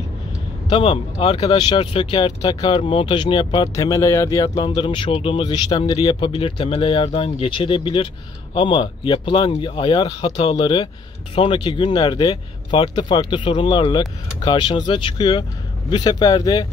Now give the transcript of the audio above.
Tamam arkadaşlar, söker, takar, montajını yapar, temel ayar diye adlandırmış olduğumuz işlemleri yapabilir, temel ayardan geçebilir. Ama yapılan ayar hataları sonraki günlerde farklı farklı sorunlarla karşınıza çıkıyor. Bu sefer de